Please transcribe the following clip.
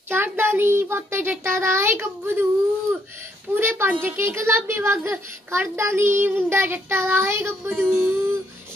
چڑھدا نی پت جٹاں دا اے گبھرو، پورے پنج کے گلابی وگ کھڑدا نی منڈا جٹاں دا اے گبھرو۔